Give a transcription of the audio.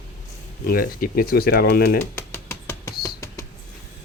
ఇంకా స్టిఫ్నెస్ చూసారు ఎలా ఉందండి.